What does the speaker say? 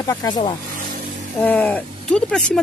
Pra casa lá. Tudo pra cima.